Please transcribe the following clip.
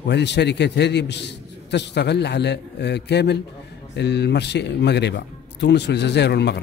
وهذه الشركات هذه باش تشتغل على كامل ال marché المغربي، تونس والجزائر والمغرب.